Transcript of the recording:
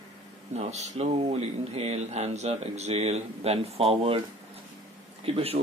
Now slowly inhale, hands up, exhale, bend forward. Keep your shoulders.